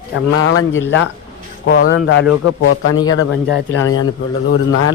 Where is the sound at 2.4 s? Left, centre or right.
Left.